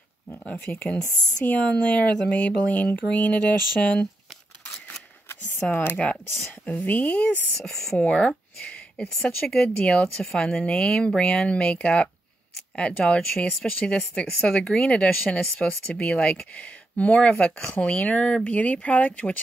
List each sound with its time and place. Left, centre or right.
0.3 s speech: left
5.6 s speech: left